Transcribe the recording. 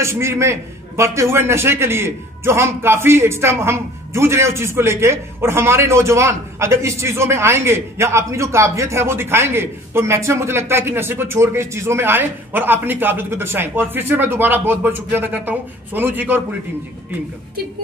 कश्मीर में बढ़ते हुए नशे के लिए जो हम काफी इस टाइम हम जूझ रहे हैं उस चीज को लेके, और हमारे नौजवान अगर इस चीजों में आएंगे या अपनी जो काबिलियत है वो दिखाएंगे तो मैक्सिमम मुझे लगता है कि नशे को छोड़ के इस चीजों में आए और अपनी काबिलियत को दर्शाएं। और फिर से मैं दोबारा बहुत बहुत शुक्रिया अदा करता हूं सोनू जी का और पूरी टीम का। कितनी।